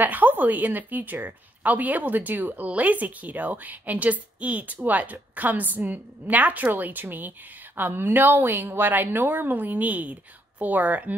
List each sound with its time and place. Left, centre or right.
0.0 s a woman's voice: right